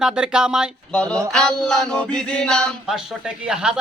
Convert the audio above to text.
আপনাদের কামাই। বলো আল্লাহ নবীজি নাম। 500 টাকা।